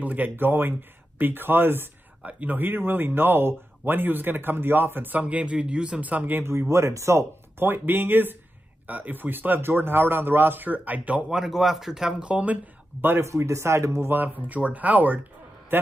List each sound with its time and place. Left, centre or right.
0.0 s speech: right
2.2 s speech: right
5.2 s a man's voice: right
6.7 s speech: right
7.6 s a man's voice: right
11.2 s speech: centre
12.3 s a man's voice: right
13.0 s speech: right
13.3 s speech: right
14.0 s a man's voice: right
15.7 s a man's voice: right